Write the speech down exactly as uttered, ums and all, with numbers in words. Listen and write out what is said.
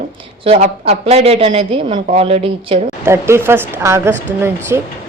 So apply date అనేది మనకు already ఇచ్చారు. Thirty first August నుంచి.